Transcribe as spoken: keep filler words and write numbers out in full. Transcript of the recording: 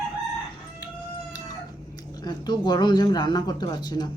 এত গরম যে আমি রান্না করতে পারছি না।